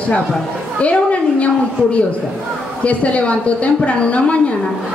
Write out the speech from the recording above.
Chapa era una niña muy curiosa que se levantó temprano una mañana.